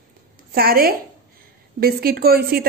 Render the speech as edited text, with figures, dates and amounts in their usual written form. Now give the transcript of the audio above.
सारे बिस्किट को इसी